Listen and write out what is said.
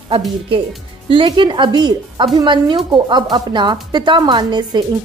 अबीर के। लेकिन अबीर अभिमन्यु को अब अपना पिता मानने से।